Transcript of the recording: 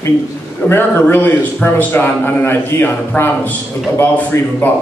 I mean, America really is premised on an idea, on a promise about freedom, about